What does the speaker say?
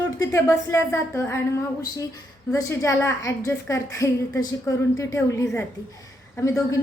तिथे बसल्या जातं आणि मग उशी जशी ज्याला ॲडजस्ट करता येईल तशी करून ती ठेवली जाते. आम्ही दोघींनी.